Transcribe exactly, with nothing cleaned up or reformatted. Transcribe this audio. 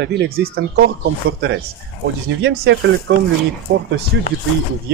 La ville existe encore comme forteresse. Au dix-neuvième siècle, comme l'unique porte au sud du pays où.